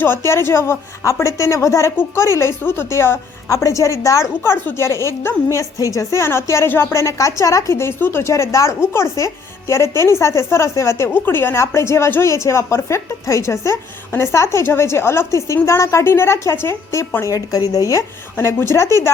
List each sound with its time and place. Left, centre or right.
0.0 s a woman's voice: left
4.5 s a woman's voice: left
4.9 s a woman's voice: left
17.2 s a woman's voice: left